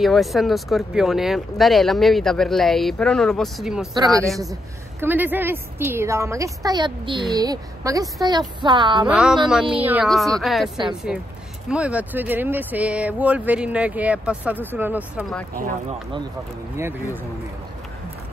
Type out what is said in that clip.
Io, essendo scorpione, darei la mia vita per lei, però non lo posso dimostrare. Però mi dice, come ti sei vestita? Ma che stai a dire? Ma che stai a fare? Mamma mia! Così, tutto il tempo. Sì. Mo vi faccio vedere invece Wolverine che è passato sulla nostra macchina. No, no, non gli fate niente che io sono nero.